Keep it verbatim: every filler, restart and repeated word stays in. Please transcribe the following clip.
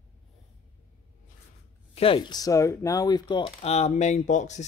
Okay, so now we've got our main box. This